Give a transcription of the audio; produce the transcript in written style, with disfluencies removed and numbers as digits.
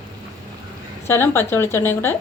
ശകലം പച്ച വെളിച്ചെണ്ണയും കൂടെ.